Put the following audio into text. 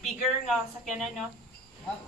Bigger nga sakyanan, no?